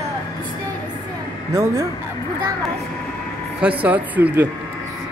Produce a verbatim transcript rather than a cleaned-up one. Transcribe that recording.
İşte öylesi. Ne oluyor? Buradan var. Kaç saat sürdü?